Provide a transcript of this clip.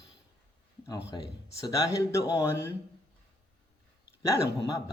Okay. So dahil doon, lalong humaba.